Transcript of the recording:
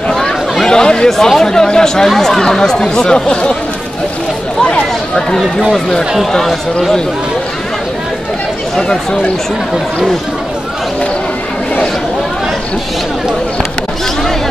Это вот и есть, собственно говоря, Шаолиньский монастырь сам. Как религиозное культовое сооружение. Это все ушу, кунг-фу.